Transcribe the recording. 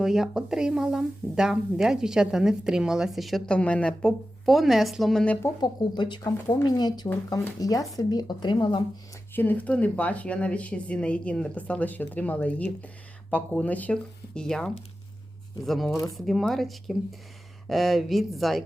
Я отримала. Да, я, дівчата, не втрималася, що то в мене понесло мене по покупочкам, по мініатюркам. І я собі отримала, що ніхто не бачив, я навіть ще Зінаїді не написала, що отримала її пакуночок. І я замовила собі марочки від Зайка.